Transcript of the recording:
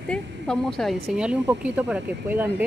Vamos a enseñarle un poquito para que puedan ver.